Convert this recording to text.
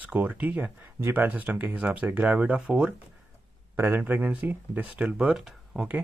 Score, ठीक है, जीपैल system के हिसाब से। Gravida 4, present pregnancy, this still birth, okay.